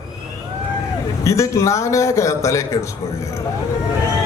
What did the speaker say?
ಇದಕ್ಕೆ ನಾನ್ಯಾಕೆ ತಲೆ ಕೆಡಿಸ್ಕೊಳ್ಳಿ?